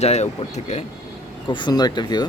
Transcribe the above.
যায় উপর থেকে, খুব সুন্দর একটা ভিউ।